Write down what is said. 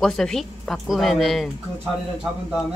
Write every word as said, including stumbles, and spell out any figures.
바꿔서 휙 바꾸면은 그 자리를 잡은 다음에.